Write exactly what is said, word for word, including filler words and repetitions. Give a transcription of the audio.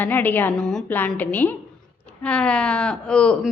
అని అడిగాను ప్లాంట్ని.